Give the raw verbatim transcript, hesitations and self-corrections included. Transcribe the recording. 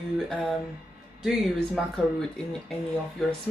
You um, do use maca root in any of your